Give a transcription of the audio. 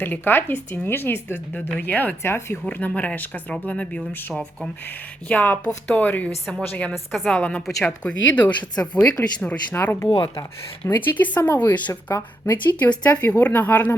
Делікатність і ніжність додає оця фігурна мережка, зроблена білим шовком. Я повторююся, може, я не сказала на початку відео, що це виключно ручна робота. Не тільки сама вишивка, не тільки ось ця фігурна гарна.